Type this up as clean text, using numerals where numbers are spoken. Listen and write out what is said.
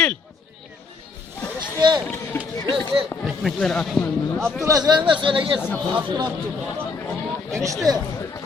Enişte. Gel gel. Ekmekleri atma. Abdullah sen de söyle gelsin. Abdullah. Enişte.